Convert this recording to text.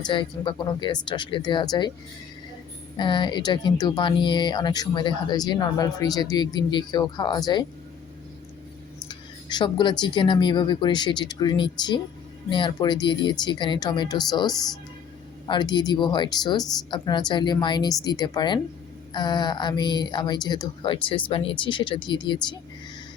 যায় কিংবা কোনো গেস্ট আসলে দেওয়া যায়। এটা কিন্তু বানিয়ে অনেক সময় দেখা যায় যে নর্মাল ফ্রিজে দু একদিন রেখেও খাওয়া যায়। সবগুলো চিকেন আমি এভাবে করে শেডেড করে নিচ্ছি। নেওয়ার পরে দিয়ে দিয়েছি এখানে টমেটো সস আর দিয়ে দিব হোয়াইট সস। আপনারা চাইলে মায়োনিজ দিতে পারেন। আমি যেহেতু হোয়াইট সস বানিয়েছি সেটা দিয়ে দিয়েছি।